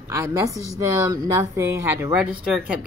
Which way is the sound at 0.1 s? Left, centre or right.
Centre.